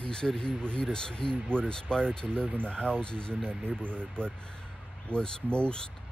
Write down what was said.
He said he would aspire to live in the houses in that neighborhood, but what's most